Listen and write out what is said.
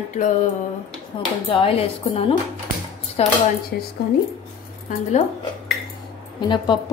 దాంట్లో కొంచెం ఆయిల్ వేసుకున్నాను. స్టవ్ ఆన్ చేసుకొని అందులో మినప్పప్పు.